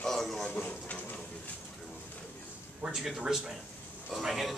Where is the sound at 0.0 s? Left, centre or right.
Centre.